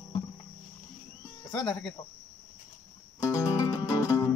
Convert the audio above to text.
Que suene, Riquito.